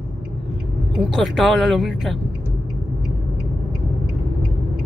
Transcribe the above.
Un costado de la lomita.